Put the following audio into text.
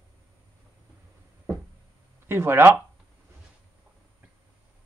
Et voilà.